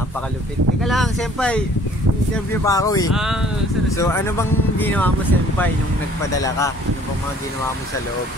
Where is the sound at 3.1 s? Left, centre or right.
Centre.